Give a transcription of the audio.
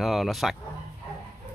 Nó sạch.